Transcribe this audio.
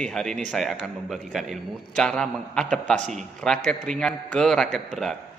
Hari ini saya akan membagikan ilmu cara mengadaptasi raket ringan ke raket berat.